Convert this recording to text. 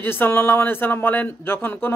সাল্লাল্লাহু আলাইহি সাল্লাম বলেন, যখন কোনো